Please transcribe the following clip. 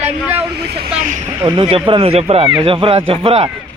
నువ్వు చెప్పురా, నువ్వు చెప్పురా, నువ్వు చెప్పురా, చెప్పురా.